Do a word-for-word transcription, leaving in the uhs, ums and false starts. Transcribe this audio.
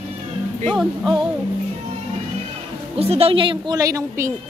Doon, oo. Gusto daw niya yung kulay ng pink.